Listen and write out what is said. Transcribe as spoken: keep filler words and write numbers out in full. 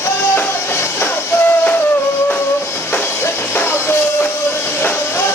Let yourself go. Let yourself go. Let yourself go.